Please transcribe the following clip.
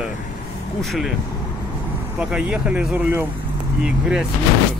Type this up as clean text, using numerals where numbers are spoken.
Кушали, пока ехали за рулем, и грязь в.